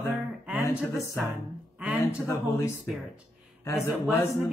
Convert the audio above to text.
And to the Son, and to the Holy Spirit, as it was in the